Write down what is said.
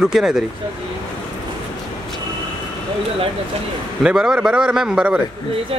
रुकिए ना इधर ही। नहीं, बराबर है, बराबर है मैम, बराबर है।